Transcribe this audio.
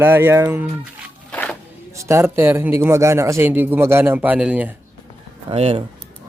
Yung starter, hindi gumagana kasi hindi gumagana ang panel niya. Ayan o.